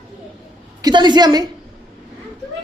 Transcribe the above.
কিতা নিছি আমি?